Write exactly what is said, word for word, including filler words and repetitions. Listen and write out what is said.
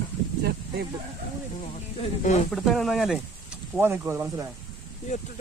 പിടുത്തം നിന്ന് കഴിഞ്ഞാലേ പോവാൻ നിൽക്കുമോ, മനസ്സിലായോ?